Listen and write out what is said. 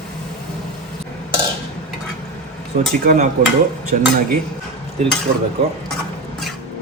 So chicken ಹಾಕ್ಕೊಂಡು ಚೆನ್ನಾಗಿ ತಿರುಗಿಸ್ಕೊಡ್ಬೇಕು.